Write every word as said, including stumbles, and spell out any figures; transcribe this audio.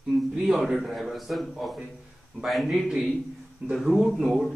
In pre-order traversal of a binary tree, the root node.